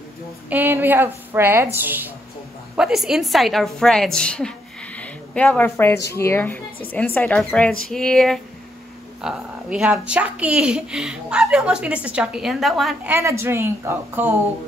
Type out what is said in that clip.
And we have fridge. What is inside our fridge? We have our fridge here. This is inside our fridge here. We have Chuckie. I almost finished this Chuckie in that one. And a drink. Oh, Coke.